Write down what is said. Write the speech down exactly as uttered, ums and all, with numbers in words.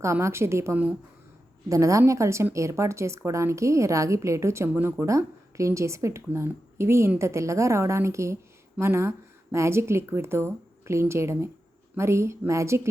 కామాక్షి దీపము, ధనధాన్య కలశం ఏర్పాటు చేసుకోవడానికి రాగి ప్లేటు, చెంబును కూడా క్లీన్ చేసి పెట్టుకున్నాను. ఇవి ఇంత తెల్లగా రావడానికి మన మ్యాజిక్ లిక్విడ్తో క్లీన్ చేయడమే. మరి మ్యాజిక్.